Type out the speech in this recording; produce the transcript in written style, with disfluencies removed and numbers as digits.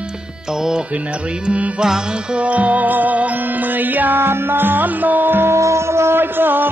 โตขึ้นริมฝั่งคลองเมื่อยามน้ำนองลอยฟอง